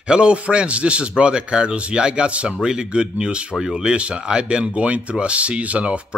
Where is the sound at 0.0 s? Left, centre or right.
Right.